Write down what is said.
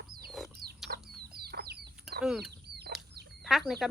ผักนี่ก็